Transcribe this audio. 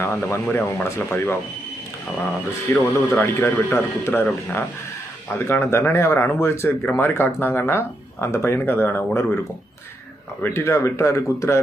அந்த வன்முறை அவங்க மனசில் பதிவாகும். அந்த ஹீரோ வந்து ஒருத்தர் அடிக்கிறார், வெட்டுறாரு, குத்துறாரு அப்படின்னா அதுக்கான தண்டனையை அவர் அனுபவிச்சிருக்கிற மாதிரி காட்டினாங்கன்னா அந்த பையனுக்கு அதுக்கான உணர்வு இருக்கும். வெட்டுறாரு, குத்துறாரு.